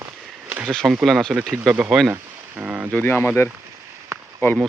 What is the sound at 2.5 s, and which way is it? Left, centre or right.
Speech, right.